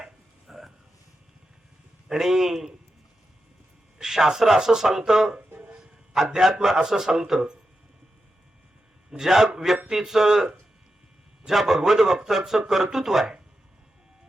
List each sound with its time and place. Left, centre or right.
0.0 s a sound: centre
2.0 s a man's voice: centre
3.9 s speech: centre
5.8 s a sound: centre
6.7 s speech: centre
9.1 s speech: centre
11.4 s speech: centre